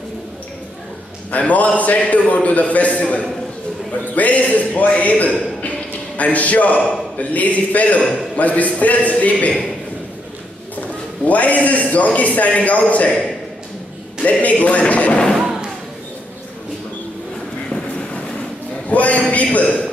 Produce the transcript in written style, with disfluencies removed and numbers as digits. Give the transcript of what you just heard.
I'm all set to go to the festival. But where is this boy Abel? I'm sure the lazy fellow must be still sleeping. Why is this donkey standing outside? Let me go and check. Who are you people?